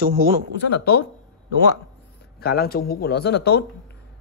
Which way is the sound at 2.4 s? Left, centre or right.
Left.